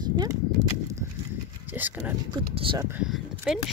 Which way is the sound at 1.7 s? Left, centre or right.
Centre.